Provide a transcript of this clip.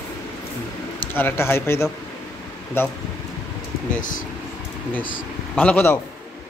আর একটা hi fi দাও, দাও, বেশ বেশ ভালো করে দাও।